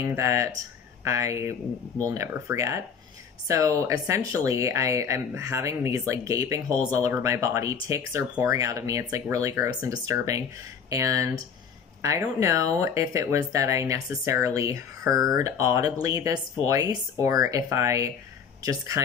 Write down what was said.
That I will never forget. So essentially, I'm having these like gaping holes all over my body. Ticks are pouring out of me. It's like really gross and disturbing. And I don't know if it was that I necessarily heard audibly this voice or if I just kind